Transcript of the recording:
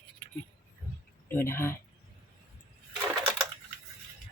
ดูนะคะ